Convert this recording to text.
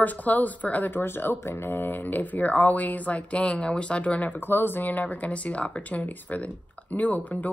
Doors close for other doors to open. And if you're always like, dang, I wish that door never closed, then you're never going to see the opportunities for the new open